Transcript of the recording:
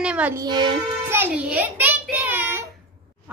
वाली है। चलिए देखते हैं।